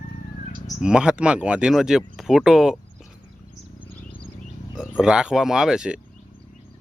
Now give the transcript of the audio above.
મહાત્મા ગાંધીનો જે ફોટો રાખવામાં આવે છે.